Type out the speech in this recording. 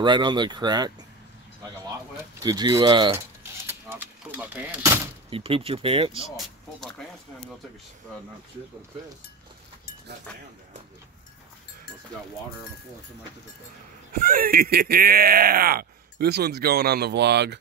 Right on the crack. Like a lot wet? Did you, I pulled my pants. You pooped your pants? No, I pulled my pants down to go take a not shit, but a piss. Not down, down, but must have got water on the floor. Somebody took a piss. Yeah! This one's going on the vlog.